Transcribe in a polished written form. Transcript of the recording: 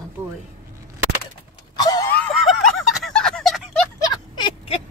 Boy.